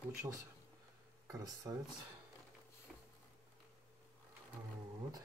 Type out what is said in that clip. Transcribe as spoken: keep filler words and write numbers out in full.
Получился красавец. Вот.